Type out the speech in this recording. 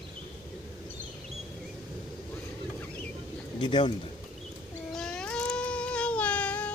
Gideon.